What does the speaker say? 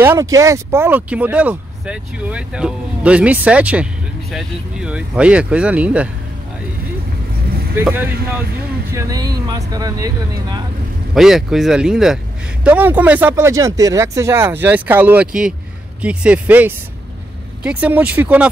Ano que é esse Polo? Que modelo? 7, 8 é o 2007? 2007, 2008. Olha, coisa linda. Aí, peguei o originalzinho, não tinha nem máscara negra, nem nada. Olha, coisa linda. Então vamos começar pela dianteira, já que você já escalou aqui o que que você fez. O que que você modificou na